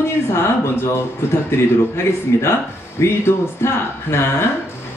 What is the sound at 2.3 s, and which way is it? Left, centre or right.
Speech, left.